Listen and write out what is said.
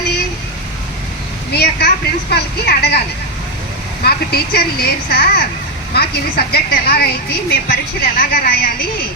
మీ యొక్క ప్రిన్సిపాల్కి అడగాలి, మాకు టీచర్ లేరు సార్, మాకు ఇది సబ్జెక్ట్ ఎలాగైంది, మేము పరీక్షలు ఎలాగ రాయాలి.